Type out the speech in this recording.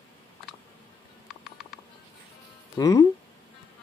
ん？